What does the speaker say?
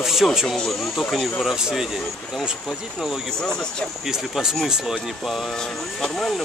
Всем чем угодно, но только не в воровстве денег. Потому что платить налоги, правда, если по смыслу, а не по формальному.